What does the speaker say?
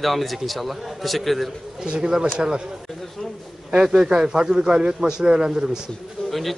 Devam edecek inşallah. Teşekkür ederim. Teşekkürler, başarılar. Evet Berkay, farklı bir galibiyet maçı değerlendirir misin? Öncelikle